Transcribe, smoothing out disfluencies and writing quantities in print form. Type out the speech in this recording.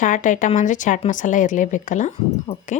Chat item ಅಂದರೆ chat masala ಇರಲೇಬೇಕಲ್ಲ. Okay.